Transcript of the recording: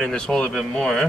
In this hole a bit more.